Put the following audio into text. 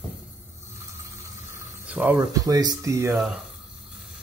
So I'll replace the